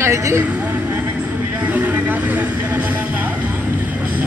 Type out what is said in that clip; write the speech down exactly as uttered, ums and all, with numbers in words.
Hiji.